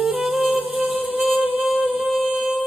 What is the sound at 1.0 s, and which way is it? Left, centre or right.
Music, right.